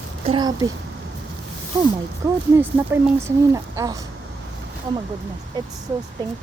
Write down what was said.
Grabe. Oh my goodness, napay mga sanina. Ah. Oh my goodness, it's so stinky.